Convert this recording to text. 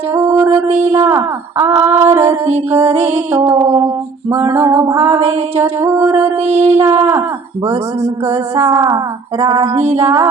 चतुर्थीला आरती करीतो, मनोभावे चतुर्थीला बसून कसा राहिला.